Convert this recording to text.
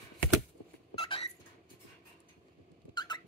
(no speech)